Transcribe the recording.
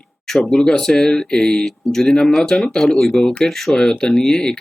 সবগুলো গাছের এই যদি নাম না জানো তাহলে অভিভাবকের সহায়তা নিয়ে এই।